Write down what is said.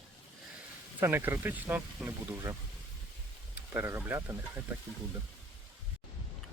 Це не критично, не буду вже переробляти, нехай так і буде.